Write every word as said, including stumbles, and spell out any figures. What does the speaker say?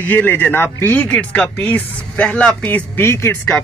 ये ले जनाब बी किड्स का पीस, पहला piece B kids का।